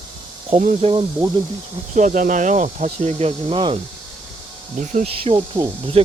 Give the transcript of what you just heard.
검은색은 모든 빛을 흡수하잖아요. 다시 얘기하지만 무슨 CO2, 무색.